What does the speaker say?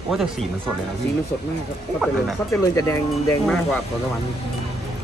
โอ้แต่สีมันสดเลยนะพี่ สีมันสดมากครับทรัพย์เจริญทรัพย์เจริญจะแดงแดงมากกว่าสวนสวรรค์